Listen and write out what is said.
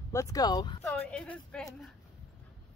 Let's go. So it has been